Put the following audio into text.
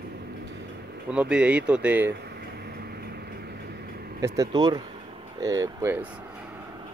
Unos videitos de este tour, pues.